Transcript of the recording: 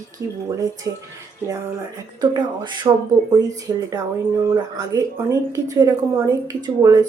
কী বলেছে জানো না, এতটা অসভ্য ওই ছেলেটা, ওই নোংরা। আগে অনেক কিছু এরকম অনেক কিছু বলেছে।